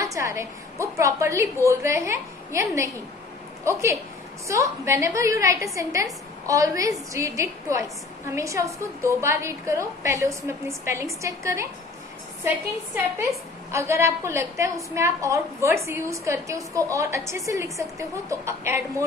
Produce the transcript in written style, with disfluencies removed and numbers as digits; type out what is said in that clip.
चाह रहे हैं वो प्रॉपरली बोल रहे हैं या नहीं। Okay, so whenever you write a sentence always read it twice. हमेशा उसको दो बार रीड करो, पहले उसमें अपनी स्पेलिंग्स चेक करें। Second step is, अगर आपको लगता है उसमें आप और वर्ड्स यूज करके उसको और अच्छे से लिख सकते हो तो ऐड मोर।